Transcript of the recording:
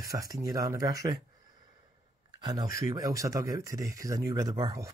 15-year anniversary. And I'll show you what else I dug out today, because I knew where they were. Oh,